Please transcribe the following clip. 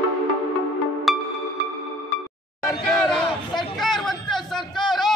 ಸರ್ಕಾರವಂತೆ ಸರ್ಕಾರ.